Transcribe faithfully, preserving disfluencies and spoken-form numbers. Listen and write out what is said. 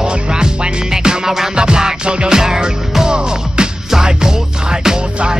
Drop when they come around the block to do dirt. Uh, psycho, psycho, psycho.